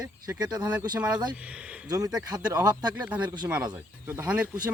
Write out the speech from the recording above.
সেক্ষেত্রে ধানের কুশি মারা যায়, জমিতে খাদ্যের অভাব থাকলে ধানের কুশি মারা যায়। তো ধানের কুশি।